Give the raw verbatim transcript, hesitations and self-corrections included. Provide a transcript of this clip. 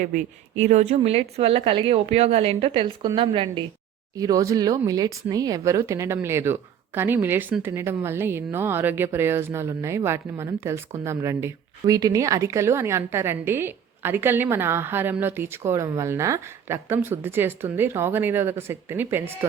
ఈరోజు మిలెట్స్ వల్ల కలిగే ఉపయోగాలు ఏంటో తెలుసుకుందాం రండి. ఈ రోజుల్లో మిలెట్స్ని ఎవ్వరూ తినడం లేదు. కానీ మిలెట్స్ని తినడం వల్ల ఎన్నో ఆరోగ్య ప్రయోజనాలు ఉన్నాయి. వాటిని మనం తెలుసుకుందాం రండి. వీటిని అరికలు అని అంటారండి. అరికల్ని మన ఆహారంలో తీసుకోవడం వలన రక్తం శుద్ధి చేస్తుంది, రోగనిరోధక శక్తిని పెంచుతుంది.